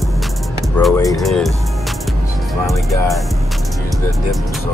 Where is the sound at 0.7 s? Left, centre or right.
Centre.